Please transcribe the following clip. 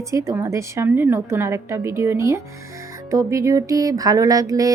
তোমাদের সামনে নতুন আরেকটা ভিডিও নিয়ে। তো ভিডিওটি ভালো লাগলে